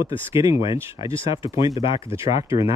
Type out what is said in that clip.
With the skidding winch, I just have to point the back of the tractor in that